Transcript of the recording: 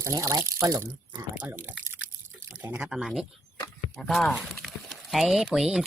ตัวนี้เอาไว้ก้นหลุมเอาไว้ก้นหลุมเลย โอเคนะครับ ประมาณนี้ แล้วก็ ใช้ปุ๋ยอิน